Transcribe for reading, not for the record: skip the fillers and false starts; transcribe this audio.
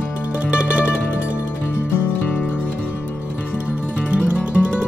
(no speech)